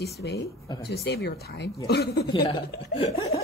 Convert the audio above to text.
This way to save your time. Yeah.